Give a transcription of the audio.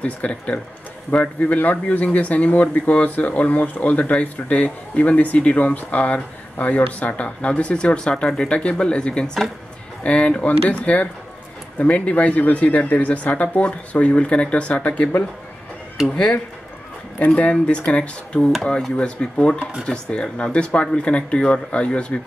This character. But we will not be using this anymore because almost all the drives today, even the CD-ROMs, are your SATA. Now this is your SATA data cable, as you can see, and on this here, the main device, you will see that there is a SATA port, so you will connect a SATA cable to here, and then this connects to a USB port which is there. Now this part will connect to your USB.